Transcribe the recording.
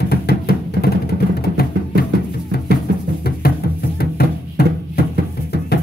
(no speech)